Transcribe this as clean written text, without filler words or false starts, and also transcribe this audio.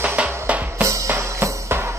(no speech)